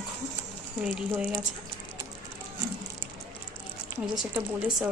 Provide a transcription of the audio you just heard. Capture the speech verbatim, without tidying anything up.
Ready হয়ে গেছে। আমি জাস্ট একটা বলে সার্ভ।